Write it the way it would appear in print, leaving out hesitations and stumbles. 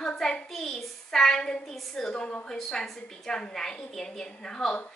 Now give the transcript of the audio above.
然后在第三跟第四个动作会算是比较难一点点，然后。